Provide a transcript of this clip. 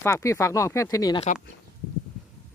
ฝากพี่ฝากน้องเพียงเท่านี้นะครับ